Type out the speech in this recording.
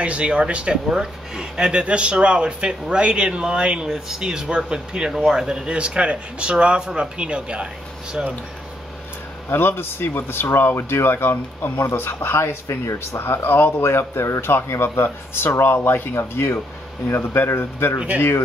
The artist at work, and that this Syrah would fit right in line with Steve's work with Pinot Noir, that it is kind of Syrah from a Pinot guy. So I'd love to see what the Syrah would do, like on one of those highest vineyards, all the way up there. We were talking about the Syrah liking of you, and you know, the better view.